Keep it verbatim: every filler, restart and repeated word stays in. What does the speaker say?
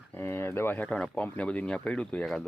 દવા છાંટવાના પંપ ને બધું ત્યાં પડ્યું હતું એકાદું.